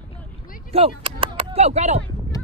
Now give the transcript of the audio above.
Go! Go, Gretel!